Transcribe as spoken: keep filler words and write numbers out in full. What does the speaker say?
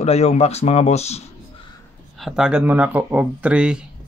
Na yung box mga boss. Hatagan mo na ako og three.